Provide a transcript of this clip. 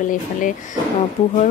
এইফালে পোহৰ।